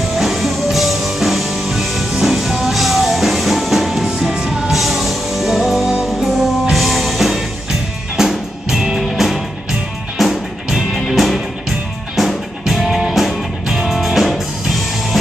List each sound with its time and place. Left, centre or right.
0.1 s music: centre